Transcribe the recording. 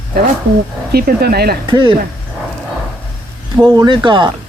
แต่ว่าปูที่เป็นตัวไหนล่ะ ที่ ปูนี่ก็